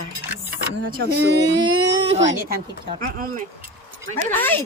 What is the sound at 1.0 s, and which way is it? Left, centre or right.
Speech, right.